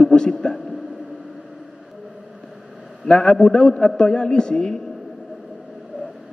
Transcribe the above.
Sittah. Nah, Abu Daud At-Tayalisi.